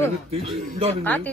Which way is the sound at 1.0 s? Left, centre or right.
Centre.